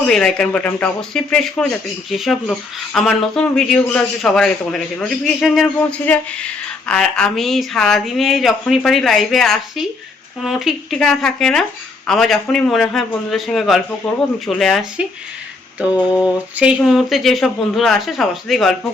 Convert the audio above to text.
Bell icon বাটনটা অবশ্যই press করো, যাতে যেসব আমার নতুন ভিডিওগুলো আসবে সবার আগে তোমাদের কাছে নোটিফিকেশান যেন পৌঁছে যায়। আর আমি সারাদিনে যখনই পারি লাইভে আসি, কোনো ঠিক ঠিকানা থাকে না। আমার যখনই মনে হয় বন্ধুদের সঙ্গে গল্প করব, আমি চলে আসি। তো সেই মুহূর্তে যেসব বন্ধুরা আসে সবার সাথেই গল্প।